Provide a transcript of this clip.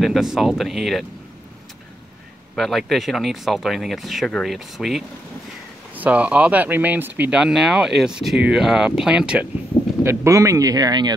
Into salt and eat it. But like this, you don't need salt or anything. It's sugary, it's sweet. So all that remains to be done now is to plant it. That booming you're hearing.